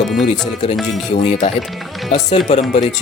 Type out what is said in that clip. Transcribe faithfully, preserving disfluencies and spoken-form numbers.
कबनूर इचलकरंजी घेऊन येत आहेत अस्सल परंपरेची.